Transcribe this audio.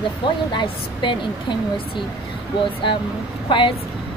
The 4 years I spent in KNUST was quite